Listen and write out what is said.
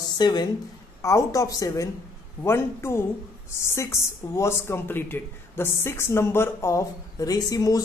7. Out of 7, 1 to 6 was completed. The 6 number of racemose